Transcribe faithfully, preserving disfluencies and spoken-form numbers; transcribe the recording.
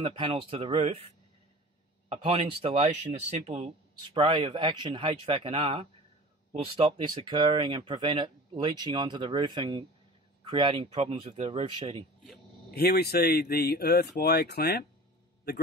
The panels to the roof. Upon installation, a simple spray of Action H V A C and R will stop this occurring and prevent it leaching onto the roof and creating problems with the roof sheeting. Yep. Here we see the earth wire clamp. The